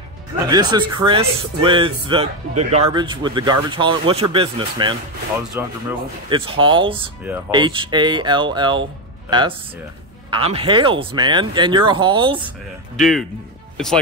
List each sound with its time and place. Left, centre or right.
0.5 s speech: centre
13.0 s speech: centre